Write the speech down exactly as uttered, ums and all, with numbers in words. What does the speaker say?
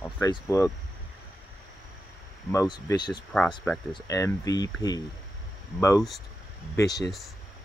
On Facebook, Most Vicious Prospectors, M V P. Most Vicious.